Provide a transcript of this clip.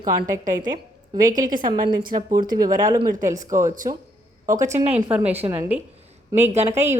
Contact అయితే వెహికల్కి సంబంధించిన పూర్తి వివరాలు మీరు తెలుసుకోవచ్చు. ఒక చిన్న ఇన్ఫర్మేషన్ అండి, మీకు గనక ఈ